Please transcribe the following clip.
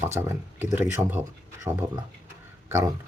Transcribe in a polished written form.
বাঁচাবেন। কিন্তু এটা কি সম্ভব? সম্ভব না। কারণ